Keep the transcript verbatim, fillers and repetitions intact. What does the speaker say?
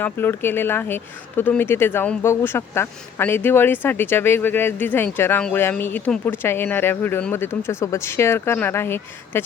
Upload केलेला आहे, तो तुम्ही तिथे जाऊन बघू शकता. आणि दिवाळीसाठीच्या वेगवेगळ्या डिझाईनच्या रांगोळ्या मी इथून पुढच्या येणाऱ्या व्हिडिओमध्ये तुमच्यासोबत शेअर करणार आहे. त्याच्या.